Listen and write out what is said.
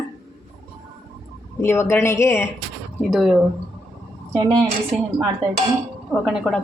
ಇಲ್ಲಿ ಒಗ್ಗರಣೆಗೆ ಇದು ಎಣ್ಣೆ ಬಿಸಿ ಮಾಡ್ತಾಯಿದ್ದೀನಿ. ಒಗ್ಗರಣೆ ಕೊಡೋಕೆ.